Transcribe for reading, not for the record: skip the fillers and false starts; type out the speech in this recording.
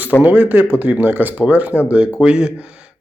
Встановити, потрібна якась поверхня, до якої